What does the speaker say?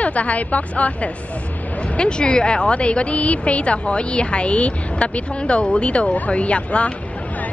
呢度就係 box office，跟住我哋嗰啲飛就可以喺特別通道呢度去入啦。